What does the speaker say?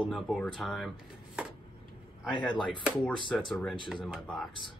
Up over time. I had like 4 sets of wrenches in my box.